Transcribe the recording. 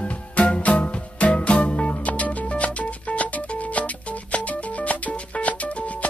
(no speech)